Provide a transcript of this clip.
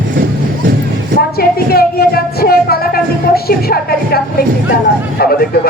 মঞ্চের দিকে এগিয়ে যাচ্ছে কলাকান্দি পশ্চিম সরকারি প্রাথমিক বিদ্যালয়। আমরা দেখতে।